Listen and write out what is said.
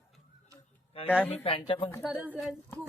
काय? पॅन्ट पण. खरंच guys, खूप.